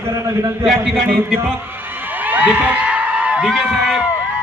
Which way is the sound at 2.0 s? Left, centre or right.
Right.